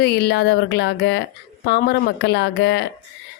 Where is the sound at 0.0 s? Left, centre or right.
Left.